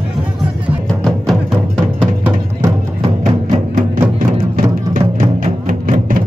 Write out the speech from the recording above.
(no speech)